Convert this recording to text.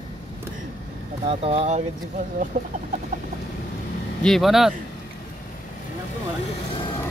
Natatawa agad si boss, oh. Gi, banat.